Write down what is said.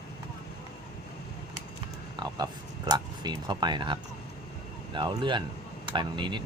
เอากับกลักฟิล์มเข้าไปนะครับ แล้วเลื่อนไปตรงนี้นิด